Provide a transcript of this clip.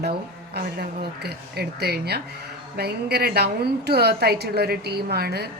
ഉണ്ടാവും അവരുടെ വർക്ക് എടുത്തു കഴിഞ്ഞാൽ. ഭയങ്കര down to earth ആയിട്ടുള്ളൊരു ടീമാണ്.